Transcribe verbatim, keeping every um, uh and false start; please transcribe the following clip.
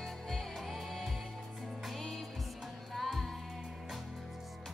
Things and maybe your life.